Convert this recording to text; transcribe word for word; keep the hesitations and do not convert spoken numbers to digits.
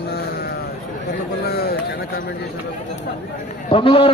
సూపర్ల పల్ల చాలా కామెంట్ చేశారు. తొమ్మిదో.